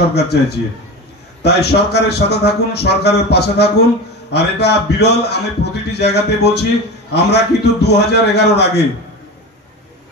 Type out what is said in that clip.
সরকার চাইছি। তাই সরকারের সাথে থাকুন, সরকারের পাশে থাকুন। আর এটা বিরল, আমি প্রতিটি জায়গাতে বলছি, আমরা কিন্তু 2011-র আগে।